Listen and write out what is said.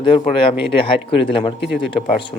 দেওয়ার পরে আমি এটা হাইড করে দিলাম আর কি, যেহেতু এটা পার্সোনাল।